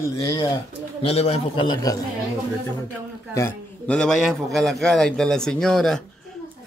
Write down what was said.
Ella no le va a enfocar la cara. Ya, no le vayas a enfocar la cara, ahí está la señora.